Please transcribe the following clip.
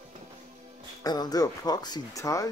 And I'll do epoxy toe.